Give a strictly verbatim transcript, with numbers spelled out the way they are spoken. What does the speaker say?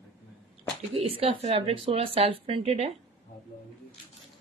ठीक है, इसका फैब्रिक थोड़ा सेल्फ प्रिंटेड है।